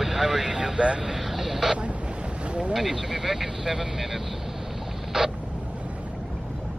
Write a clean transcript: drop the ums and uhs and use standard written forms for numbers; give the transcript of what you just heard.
What time are you due back? I need to be back in 7 minutes.